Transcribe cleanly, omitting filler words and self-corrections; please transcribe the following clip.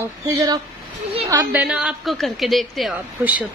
इधर आओ आप बहना, आपको करके देखते हैं, आप खुश हो।